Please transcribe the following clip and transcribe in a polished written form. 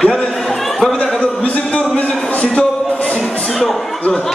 Yani bir dakika dur, müzik dur, müzik, stop, stop. Dur.